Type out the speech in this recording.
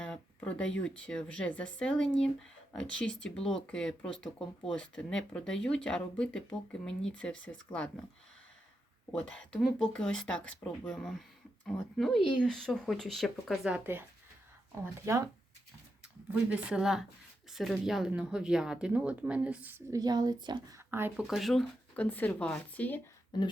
Продають вже заселені. Чисті блоки, просто компост не продають, а робити поки мені це все складно. От, тому поки ось так спробуємо. От, ну і що хочу ще показати. От, я вивісила сиров'ялену говядину, от в мене в'ялиться, а й покажу консервації. Вони